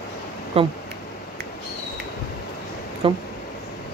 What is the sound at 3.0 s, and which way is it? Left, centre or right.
Speech, right.